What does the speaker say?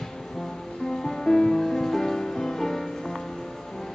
(no speech)